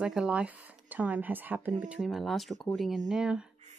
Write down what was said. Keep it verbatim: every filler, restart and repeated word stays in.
Like a lifetime has happened between my last recording and now.